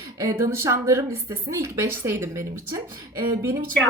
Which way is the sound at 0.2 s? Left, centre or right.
Right.